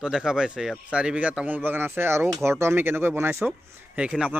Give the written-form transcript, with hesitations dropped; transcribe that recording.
তো দেখা পাইছে, ইয়াত 4 বিঘা তামোল বাগান আছে আৰু ঘৰটো আমি কেনেকৈ বনাইছোঁ সেইখিনি।